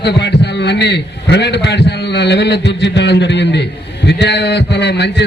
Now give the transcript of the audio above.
పాఠశాలలన్నీ private పాఠశాలల లెవెల్లో తీర్చిదిద్దడం జరిగింది. విద్యా వ్యవస్థలో మంచి.